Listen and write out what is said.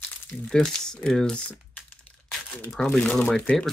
This is probably one of my favorite